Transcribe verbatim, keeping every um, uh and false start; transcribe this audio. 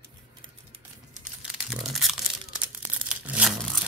But um,